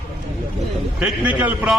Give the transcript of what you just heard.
Technical.